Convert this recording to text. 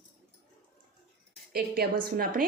1 table spoon આપણે.